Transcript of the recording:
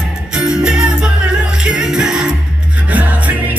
Never looking back. Loving.